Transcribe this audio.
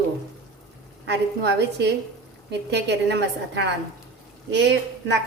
આ રીતનું આવે છે મેથિયા કેરીના અથાણાનું. એ નાખ.